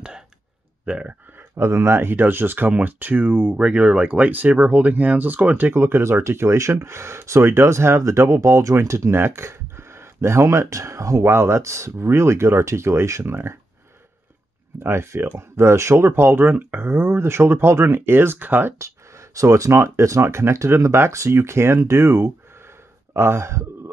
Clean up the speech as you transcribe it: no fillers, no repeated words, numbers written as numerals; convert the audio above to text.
There. Other than that, he does just come with two regular like lightsaber holding hands. Let's go ahead and take a look at his articulation. So he does have the double ball jointed neck. The helmet, oh wow, that's really good articulation there, I feel. The shoulder pauldron, oh, the shoulder pauldron is cut, so it's not connected in the back, so you can do